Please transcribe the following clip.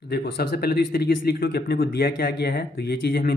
तो देखो सबसे पहले तो इस तरीके से लिख लो कि अपने को दिया क्या गया है, तो ये चीज़ें हमें।